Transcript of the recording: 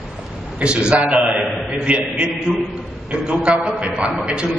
Cái sự ra đời của cái viện nghiên cứu cao cấp về toán và cái chương.